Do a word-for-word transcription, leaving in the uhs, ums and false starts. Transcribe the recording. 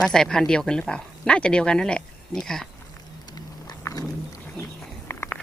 ว่าสายพันธุ์เดียวกันหรือเปล่า น่าจะเดียวกันนั่นแหละ นี่ค่ะ